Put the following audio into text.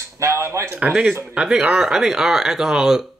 Now I might have I think our alcohol.